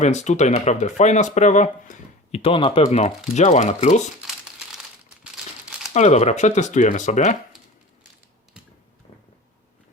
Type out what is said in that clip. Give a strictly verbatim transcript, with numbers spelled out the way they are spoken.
Więc tutaj naprawdę fajna sprawa i to na pewno działa na plus. Ale dobra, przetestujemy sobie.